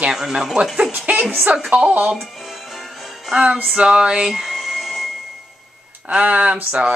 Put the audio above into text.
Can't remember what the games are called. I'm sorry. I'm sorry.